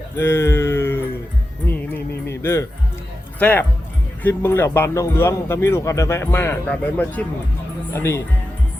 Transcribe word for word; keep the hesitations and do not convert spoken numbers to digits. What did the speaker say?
เออ นี่นี่นี่นี่เด้อ แซ่บ ขึ้นเมืองแล้วบ้านน้องหลวงถ้ามีลูกก็ได้แวะมาก็ได้มาชิมอันนี้